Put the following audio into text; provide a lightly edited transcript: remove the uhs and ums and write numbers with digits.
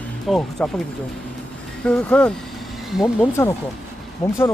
그렇죠. 압박이 되죠. 그거는 멈춰놓고.